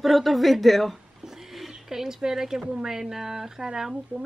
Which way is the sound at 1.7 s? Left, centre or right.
Centre.